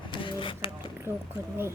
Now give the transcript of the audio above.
ไปนะครับลูกคนนี้